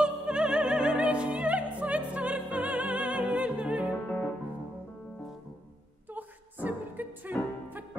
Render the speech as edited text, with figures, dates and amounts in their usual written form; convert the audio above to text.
Wär ich jenseits der Wellen. Doch Zimmergetüm.